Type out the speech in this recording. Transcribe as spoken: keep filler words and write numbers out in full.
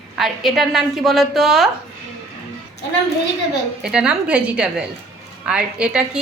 আর এটার নাম কি বলো তো? এর নাম ভেজিটেবল। এটার নাম ভেজিটেবল। আর এটা কি?